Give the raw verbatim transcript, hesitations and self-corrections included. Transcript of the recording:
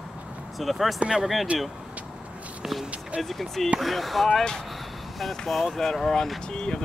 So the first thing that we're gonna do is, as you can see, we have five tennis balls that are on the tee of the